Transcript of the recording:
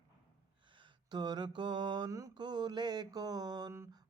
তোর কোন কুলে কোন।